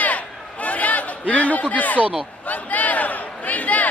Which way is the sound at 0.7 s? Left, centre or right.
Left.